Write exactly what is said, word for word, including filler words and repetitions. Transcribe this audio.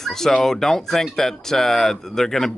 So don't think that uh, they're gonna.